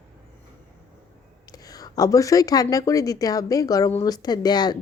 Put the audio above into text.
অবশ্যই ঠান্ডা করে দিতে হবে, গরম অবস্থায় দেওয়া।